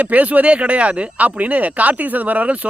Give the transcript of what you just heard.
பேசுவதே கிடையாது அப்படின்னு கார்த்தி சிதம்பரம் அவர்கள்.